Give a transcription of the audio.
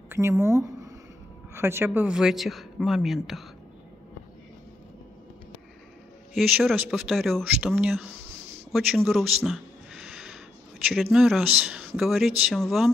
К нему хотя бы в этих моментах. Еще раз повторю, что мне очень грустно в очередной раз говорить всем вам.